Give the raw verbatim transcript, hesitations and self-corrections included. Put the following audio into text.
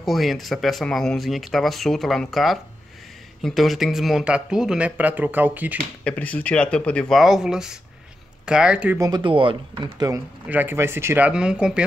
Corrente, essa peça marronzinha que estava solta lá no carro. Então já tem que desmontar tudo, né? Para trocar o kit é preciso tirar a tampa de válvulas, cárter e bomba do óleo. Então, já que vai ser tirado, não compensa.